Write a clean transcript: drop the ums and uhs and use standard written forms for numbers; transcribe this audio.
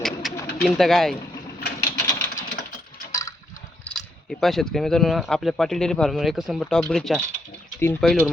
तीन तर काय आहे. हे पहा शेतकरी मित्रांनो, आपल्या पाटील डेअरी फार्मवर एकच नंबर टॉप ब्रीडच्या तीन पहिलूर.